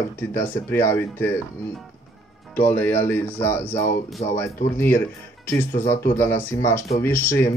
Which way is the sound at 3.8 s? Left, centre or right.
Left.